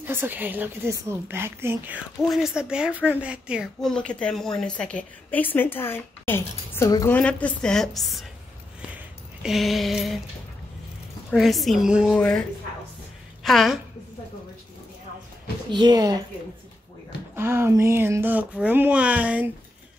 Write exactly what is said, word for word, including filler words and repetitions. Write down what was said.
That's okay. Look at this little back thing. Oh, and there's a bathroom back there. We'll look at that more in a second. Basement time. Okay, so we're going up the steps. And we're gonna see more. Huh? This is like a rich family house. Yeah. Oh man, look, room one.